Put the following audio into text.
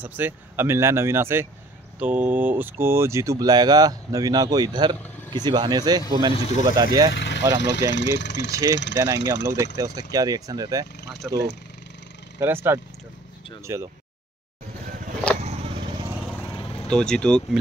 सबसे। अब मिलना है नवीना से, तो उसको जीतू बुलाएगा नवीना को इधर किसी बहाने से, वो मैंने जीतू को बता दिया है। और हम लोग जाएंगे पीछे, then आएंगे हम लोग, देखते हैं उसका क्या रिएक्शन रहता है। तो करें स्टार्ट, चलो। तो जीतू।